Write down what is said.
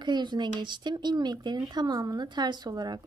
Arka yüzüne geçtim. İlmeklerin tamamını ters olarak